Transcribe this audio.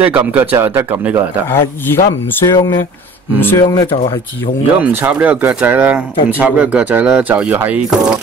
即係撳腳掣又得，撳呢個又得。啊，而家唔傷咧，唔傷咧就係自控。如果唔插呢個腳掣咧，唔插呢個腳掣咧，就要喺個。